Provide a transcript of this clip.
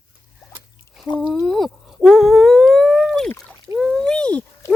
โอ้อุ้ยอุ้ย